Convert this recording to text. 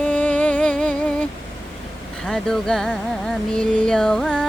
파도가 밀려와.